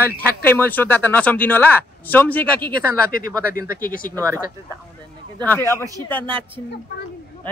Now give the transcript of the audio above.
ठ्याक्कै मैले सोद्धा त नसम्झिनु होला, सम्झेका के के छन् ल त्यति बताइदिनु त, के के सिक्नु भएको रहेछ? जस्तै अब सीता नाच्छिन्।